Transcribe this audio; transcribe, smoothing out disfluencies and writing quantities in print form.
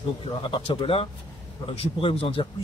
Donc à partir de là, je pourrais vous en dire plus.